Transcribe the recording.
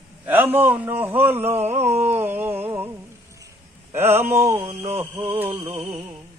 এমন হলো, এমন হলো।